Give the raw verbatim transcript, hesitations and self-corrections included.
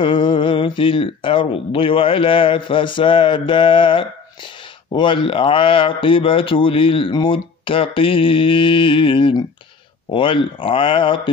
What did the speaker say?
في الأرض ولا فسادا والعاقبة للمتقين والعاقبة.